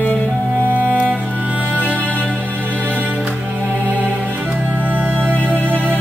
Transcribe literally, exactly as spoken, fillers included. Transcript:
(no speech)